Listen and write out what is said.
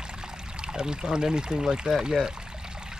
Haven't found anything like that yet.